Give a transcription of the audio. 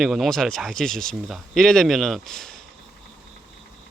농사를 잘 지을 수 있습니다. 이래 되면은.